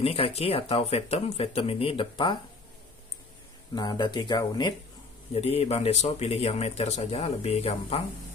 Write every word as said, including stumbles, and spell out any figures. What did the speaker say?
Ini kaki atau fathom, fathom ini depa. Nah, ada tiga unit. Jadi Bang Deso pilih yang meter saja, lebih gampang.